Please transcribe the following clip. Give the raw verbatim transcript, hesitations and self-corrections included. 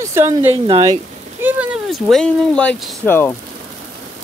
Sunday night, even if it's raining like so.